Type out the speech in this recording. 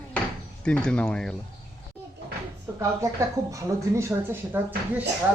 তিনটে নাম হয়ে গেল। তো কালকে একটা খুব ভালো জিনিস হয়েছে, সেটা হচ্ছে গিয়ে সারা